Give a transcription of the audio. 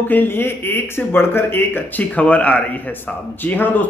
के लिए एक से बढ़कर एक अच्छी खबर आ रही है साहब। जी हाँ दोस्तों।